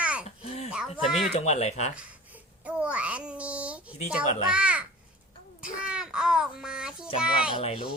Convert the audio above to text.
แต่ แซมมี่อยู่จังหวัดอะไรคะ ตัวอันนี้ ที่นี่จังหวัดอะไร แต่ว่าห้ามออกมาที่ได้ จังหวัดอะไรลูก